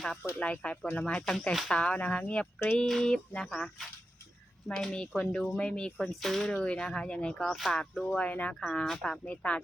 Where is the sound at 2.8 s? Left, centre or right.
Centre.